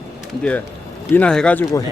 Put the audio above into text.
이제 인하해가지고.